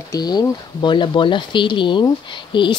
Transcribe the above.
Ating bola-bola filling.